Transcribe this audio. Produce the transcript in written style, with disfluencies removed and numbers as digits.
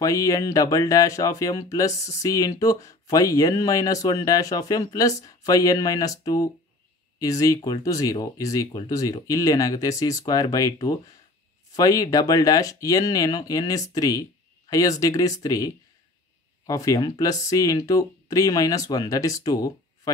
Phi n double dash of m plus c into phi n minus 1 dash of m plus phi n minus 2 is equal to 0, is equal to 0. ಇಲ್ಲೇನಾಗುತ್ತೆ? C square by 2 phi double dash n ಏನು? N is 3, highest degree is 3 of m plus c into 3 minus 1, that is 2.